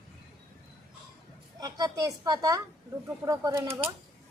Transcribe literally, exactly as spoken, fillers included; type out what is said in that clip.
একটা তেজপাতা দু টুকরো করে নেব।